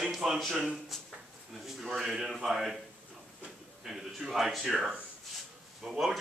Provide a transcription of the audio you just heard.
Function, and I think we've already identified kind of the two heights here. But what would